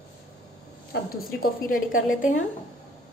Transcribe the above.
अब दूसरी coffee ready कर लेते हैं।